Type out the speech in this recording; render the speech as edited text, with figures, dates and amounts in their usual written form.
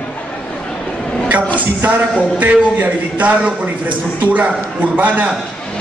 Capacitar a Cuauhtémoc y habilitarlo con infraestructura urbana.